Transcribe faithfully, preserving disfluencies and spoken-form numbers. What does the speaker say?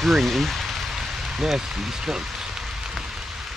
Stringy, nasty stumps.